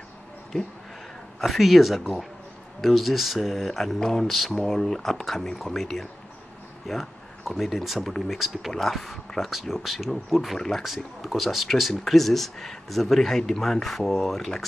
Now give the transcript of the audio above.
Okay? A few years ago, there was this unknown small upcoming comedian. Yeah? Comedian, somebody who makes people laugh, cracks jokes, good for relaxing. Because as stress increases, there's a very high demand for relaxation.